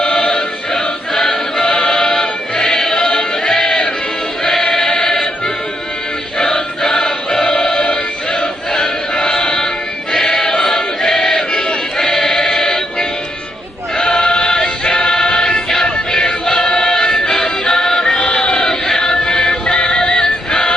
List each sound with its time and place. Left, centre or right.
0.0 s choir: centre
4.9 s music: centre
6.4 s choir: centre
8.7 s music: centre
10.1 s choir: centre
14.0 s choir: centre
14.5 s choir: centre
15.7 s music: centre